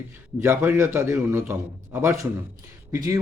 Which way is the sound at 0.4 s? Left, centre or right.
Centre.